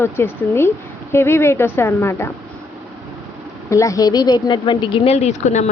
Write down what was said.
వచ్చేస్తుంది, heavy weight వస్తుంది అనమాట. ఇలా హెవీ వెయిట్ ఉన్నటువంటి గిన్నెలు తీసుకున్నాం.